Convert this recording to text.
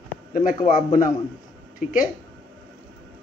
تے میں کباب بناواں گی، ٹھیک ہے۔